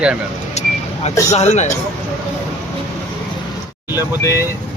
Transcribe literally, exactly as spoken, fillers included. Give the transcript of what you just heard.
आता झालं नाही. जिल्ह्यामध्ये.